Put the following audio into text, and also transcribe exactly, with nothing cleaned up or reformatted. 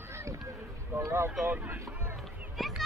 Well done.